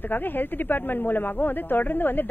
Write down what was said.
Health department மூலமாகவும் வந்து தொடர்ந்து வந்து.